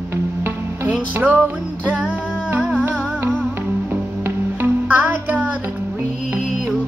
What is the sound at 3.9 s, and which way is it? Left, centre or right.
Music, right.